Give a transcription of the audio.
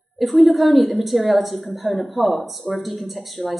If we look only at the materiality of component parts or of decontextualised